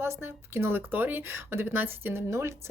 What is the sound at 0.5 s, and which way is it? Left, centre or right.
Speech, right.